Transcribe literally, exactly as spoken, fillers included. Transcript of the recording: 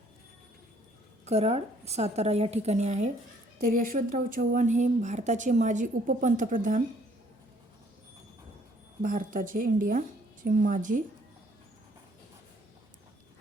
कराड, सातारा या ठिकाणी आहे. तर यशवंतराव चव्हाण हे भारताचे माजी उपपंतप्रधान, भारताचे, इंडियाचे माजी.